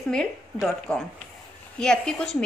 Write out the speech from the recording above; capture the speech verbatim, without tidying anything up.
Mail dot com. ये आपकी कुछ।